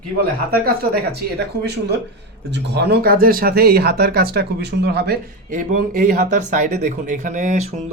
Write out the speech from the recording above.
কি বলে হাতার কাজটা দেখাচ্ছি, এটা খুবই সুন্দর ঘন কাজের সাথে এই হাতার কাজটা খুবই সুন্দর হবে। এবং এই হাতার সাইডে দেখুন এখানে সুন্দর।